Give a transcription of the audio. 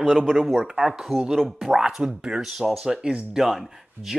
Little bit of work, our cool little brats with beer salsa is done.